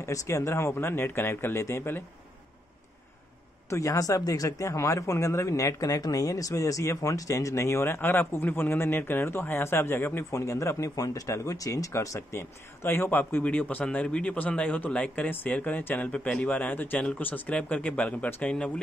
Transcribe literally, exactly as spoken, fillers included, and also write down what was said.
इसके अंदर हम अपना नेट कनेक्ट कर लेते हैं पहले। तो यहाँ से आप देख सकते हैं हमारे फ़ोन के अंदर अभी नेट कनेक्ट नहीं है, इस वजह से ये फ़ॉन्ट चेंज नहीं हो रहा है। अगर आपको अपने फ़ोन के अंदर नेट कनेक्ट हो तो यहाँ से आप जाकर अपने फ़ोन के अंदर अपने फ़ॉन्ट स्टाइल को चेंज कर सकते हैं। तो I hope आपको वीडियो पसंद आए। वीडियो पसंद आई हो तो लाइक करें, शेयर करें। चैनल पर पहली बार आए तो चैनल को सब्सक्राइब करके bell icon press करना ना भूलें।